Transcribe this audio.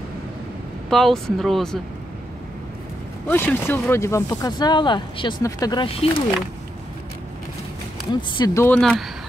Паулсен розы. В общем, все вроде вам показала. Сейчас нафотографирую. Вот Седона.